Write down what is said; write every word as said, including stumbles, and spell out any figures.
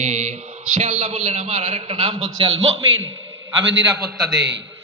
সে আল্লাহ বললেন, আমার আরেকটা নাম হচ্ছে আল মুমিন, আমি নিরাপত্তা দেই।